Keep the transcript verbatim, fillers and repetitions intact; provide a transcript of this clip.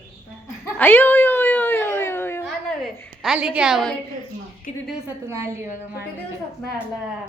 अयो अयो अयो अयो अयो अयो. आली की आव. किती दिवसातून आली बघा. किती दिवसात ना आला.